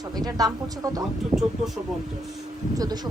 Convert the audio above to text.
এটার দাম পড়ছে কত? মাত্র 1450। 1400।